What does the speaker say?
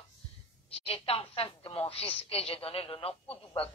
J'étais enceinte de mon fils que j'ai donné le nom Koudou.